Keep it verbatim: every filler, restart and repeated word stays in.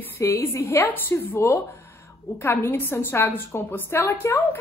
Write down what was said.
Fez e reativou o Caminho de Santiago de Compostela, que é um